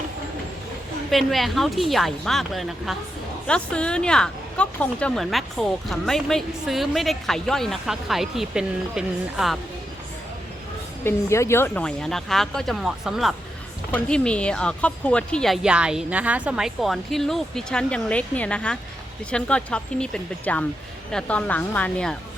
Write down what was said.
เป็น warehouse ที่ใหญ่มากเลยนะคะ แล้วซื้อเนี่ยก็คงจะเหมือนแมคโครค่ะไม่ซื้อไม่ได้ขายย่อยนะคะ ขายทีเป็นเยอะๆหน่อยอะนะคะ ก็จะเหมาะสำหรับคนที่มีครอบครัวที่ใหญ่ๆนะคะ สมัยก่อนที่ลูกดิฉันยังเล็กเนี่ยนะคะ ดิฉันก็ช็อปที่นี่เป็นประจำแต่ตอนหลังมาเนี่ย